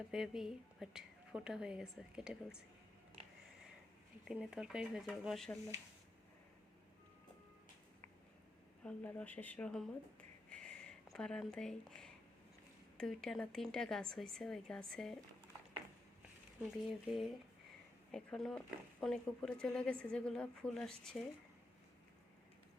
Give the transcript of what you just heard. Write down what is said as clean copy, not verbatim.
Baby, but ফোটা হয়ে গেছে, কেটে ফেলছি। একদিনে তরকারি হয়ে যাবে মাশাআল্লাহ। আল্লাহর অশেষ রহমত। বারান্দায় দুইটা না তিনটা গাছ হয়েছে, ওই গাছে বেয়ে বেয়ে এখনও অনেক উপরে চলে গেছে, যেগুলো ফুল আসছে।